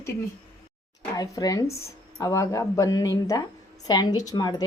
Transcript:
ತಿನ್ನಿ. Hi friends, ಆವಾಗ ಬನ್ನಿಂದ sandwich ಮಾಡಿದೆ.